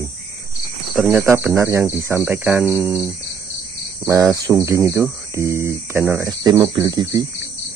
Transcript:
Ternyata benar yang disampaikan Mas Sungging itu di channel ST Mobil TV.